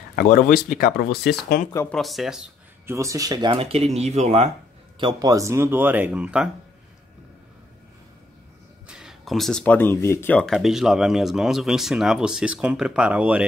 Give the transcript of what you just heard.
Agora eu vou explicar para vocês como que é o processo de você chegar naquele nível lá, que é o pozinho do orégano, tá? Como vocês podem ver aqui, ó, acabei de lavar minhas mãos, eu vou ensinar vocês como preparar o orégano.